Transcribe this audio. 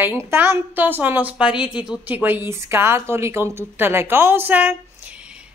Intanto sono spariti tutti quegli scatoli con tutte le cose.